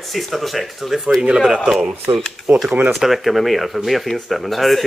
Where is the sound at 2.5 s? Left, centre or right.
Right.